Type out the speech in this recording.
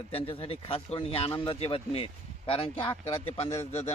त्यांच्यासाठी खास करून ही आनंदाची बातमी आहे, कारण की 11 ते 15.